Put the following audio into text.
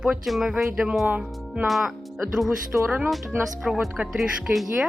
Потім ми вийдемо на другу сторону. Тут у нас проводка трішки є.